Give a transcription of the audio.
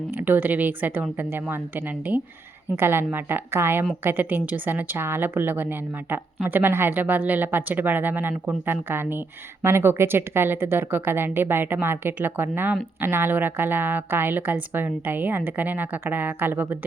2-3 weeks అయితే ఉంటుందేమో అంతేనండి. ఇంకా అలా అనమాట. కాయ ముక్క అయితే తిని చూసాను, చాలా పుల్లగా ఉన్నాయి అనమాట. అయితే మన హైదరాబాద్లో ఇలా పచ్చడి పడదామని అనుకుంటాను, కానీ మనకు ఒకే చెట్టు కాయలు అయితే దొరకవు కదండి. బయట మార్కెట్లో కొన్న 4 రకాల కాయలు కలిసిపోయి ఉంటాయి. అందుకనే నాకు అక్కడ కలపబుద్ధి.